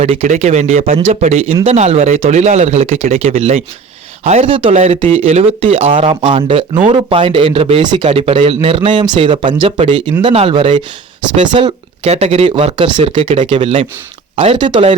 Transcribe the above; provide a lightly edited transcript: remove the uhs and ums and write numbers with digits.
படி கிடைக்க வேண்டிய பஞ்சப்படி இந்த நாள் வரை தொழிலாளர்களுக்கு கிடைக்கவில்லை. 1976ஆம் ஆண்டு 100 பாயிண்ட் என்ற பேசிக் அடிப்படையில் நிர்ணயம் செய்த பஞ்சப்படி இந்த நாள் வரை ஸ்பெஷல் கேட்டகரி ஒர்க்கர்ஸிற்கு கிடைக்கவில்லை.